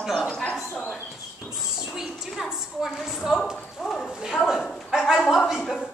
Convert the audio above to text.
Excellent. Sweet, do not scorn her so. Oh, Helen, I love thee.